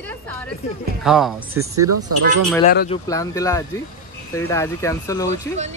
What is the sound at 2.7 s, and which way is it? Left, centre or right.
Speech, left.